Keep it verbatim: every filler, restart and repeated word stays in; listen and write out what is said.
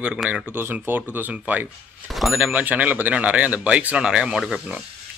இருக்கும் நினைக்கிறேன், two thousand four two thousand five அந்த டைம்லாம் சென்னையில் பார்த்தீங்கன்னா நிறைய அந்த பைக்ஸ்லாம் நிறையா மாடிஃபை பண்ணுவாங்க.